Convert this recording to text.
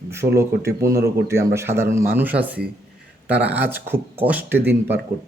16 কোটি 15 কোটি আমরা সাধারণ মানুষ আছি, তারা আজ খুব কষ্টে দিন পার করতে।